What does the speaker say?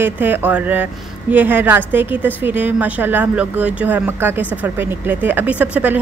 थे और ये है रास्ते की तस्वीरें। माशाल्लाह हम लोग जो है मक्का के सफ़र पे निकले थे। अभी सबसे पहले।